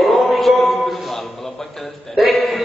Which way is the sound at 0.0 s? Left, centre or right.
Centre.